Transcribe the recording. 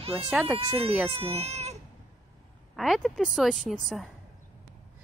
Площадок железные. А это песочница.